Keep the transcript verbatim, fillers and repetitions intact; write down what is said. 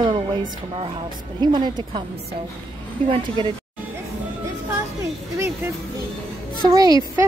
A little ways from our house, but he wanted to come, so he went to get it. This, this cost me three fifty. Three fifty.